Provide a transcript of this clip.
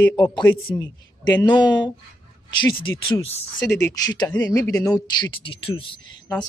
Operate me, dem no treat the tooth. Say dem dey treat am, say maybe dem no treat the tooth. Na so.